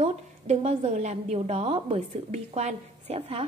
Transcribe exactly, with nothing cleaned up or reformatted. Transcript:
Đừng bao giờ làm điều đó bởi sự bi quan sẽ phá.